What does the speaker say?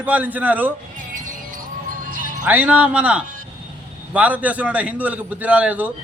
పరిపాలించినారు. అయినా మన భారతదేశంలో హిందువులకు బుద్ధి రాలేదు.